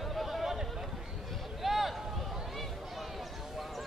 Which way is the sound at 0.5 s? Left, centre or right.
Centre.